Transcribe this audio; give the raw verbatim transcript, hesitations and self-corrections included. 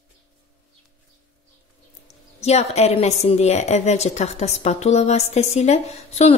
Yağ əriməsin deyə əvvəlcə taxta spatula vasitəsilə, sonra